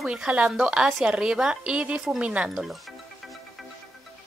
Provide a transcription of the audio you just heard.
Voy a ir jalando hacia arriba y difuminándolo.